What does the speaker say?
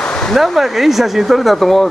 何枚かいい写真撮れたと思う。